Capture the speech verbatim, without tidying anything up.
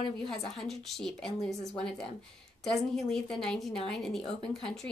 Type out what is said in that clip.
One of you has a hundred sheep and loses one of them. Doesn't he leave the ninety-nine in the open country?